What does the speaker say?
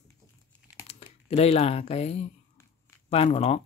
Thì đây là cái van của nó.